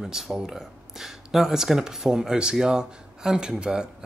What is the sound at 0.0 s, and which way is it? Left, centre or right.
Speech, centre.